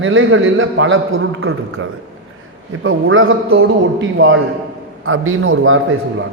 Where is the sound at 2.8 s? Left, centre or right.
Right.